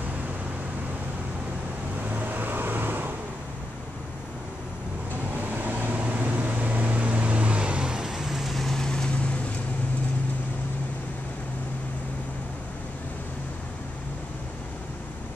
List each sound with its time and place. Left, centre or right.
2.1 s vehicle: right
5.4 s vehicle: right; by 9.2 s centre